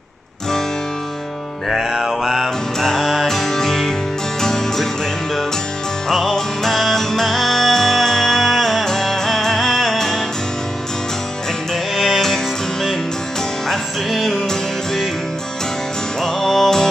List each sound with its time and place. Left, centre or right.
1.7 s mantra: centre
2.8 s music: centre
6.0 s music: centre
9.7 s music: centre
9.9 s music: centre
11.7 s music: centre
14.1 s music: centre
16.2 s music: centre